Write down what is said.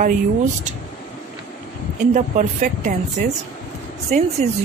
Are used in the perfect tenses. Since is